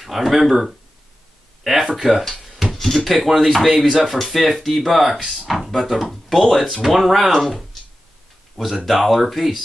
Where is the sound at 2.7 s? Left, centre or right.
Centre.